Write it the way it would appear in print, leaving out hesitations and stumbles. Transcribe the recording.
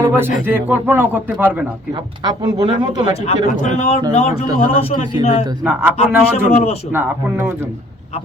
ভালোবাসি যে কল্পনাও করতে পারবে না। আপন বোনের মতো নাকি কিরকম? আপন করে নেওয়ার জন্য ভালোবাসো নাকি না? না, আপন নেওয়ার জন্য। ভালোবাসো? না, আপন নেওয়ার জন্য।